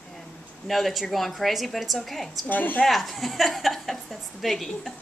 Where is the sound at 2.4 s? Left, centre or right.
Left.